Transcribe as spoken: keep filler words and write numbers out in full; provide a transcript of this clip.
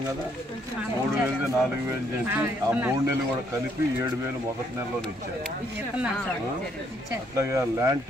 కదా, మూడు వేలు నాలుగు వేలు చేసి ఆ మూడు నెలలు కూడా కలిపి ఏడు వేలు మొదటి నెలలోనే ఇచ్చారు. అట్లాగే ల్యాండ్.